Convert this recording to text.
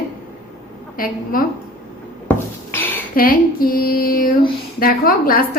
এক mug. Thank you. দেখো গ্লাসটা।